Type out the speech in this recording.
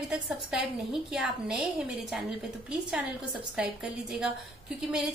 अभी तक सब्सक्राइब नहीं किया, आप नए हैं मेरे चैनल पे, तो प्लीज चैनल को सब्सक्राइब कर लीजिएगा, क्योंकि मेरे